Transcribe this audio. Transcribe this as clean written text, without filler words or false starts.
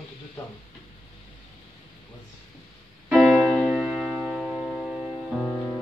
De temps. Vas-y.